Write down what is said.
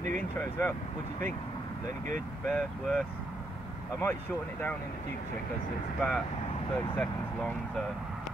New intro as well. What do you think? Is it any good? Better? Worse? I might shorten it down in the future because it's about 30 seconds long, so.